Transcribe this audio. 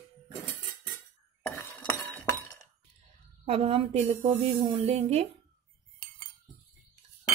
अब हम तिल को भी भून लेंगे।